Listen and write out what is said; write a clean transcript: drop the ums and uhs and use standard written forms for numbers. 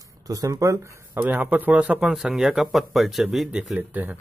तो सिंपल, अब यहाँ पर थोड़ा सा अपन संज्ञा का पद परिचय भी देख लेते हैं।